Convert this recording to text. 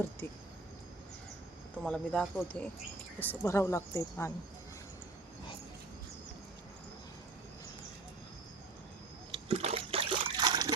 भरते. तुम्हाला मी दाखवते कसं भरावं लागतंय पाणी.